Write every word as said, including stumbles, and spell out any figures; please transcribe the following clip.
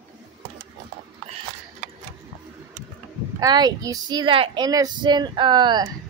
Alright, you see that innocent, uh,